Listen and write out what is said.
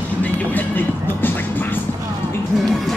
In your head, looking like pasta.